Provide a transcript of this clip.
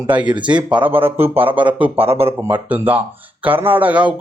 உண்டாகிருச்சு. பரபரப்பு பரபரப்பு பரபரப்பு மட்டும்தான். கர்நாடகாவுக்கு.